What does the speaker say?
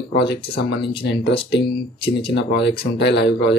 Projects సంబంధించిన interesting చిన్న చిన్న ప్రాజెక్ట్స్ ఉంటాయి, లైవ్ ప్రాజెక్ట్స్.